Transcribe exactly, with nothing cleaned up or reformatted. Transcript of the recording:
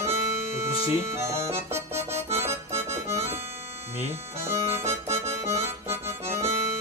Pro Si, Mi.